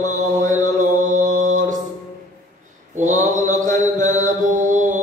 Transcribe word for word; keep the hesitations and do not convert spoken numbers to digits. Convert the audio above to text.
معه إلى العرس، وأغلق الباب.